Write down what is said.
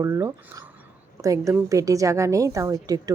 তো একদম পেটে জায়গা নেই, তাও একটু একটু।